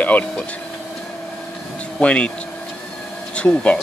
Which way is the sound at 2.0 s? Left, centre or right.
Centre.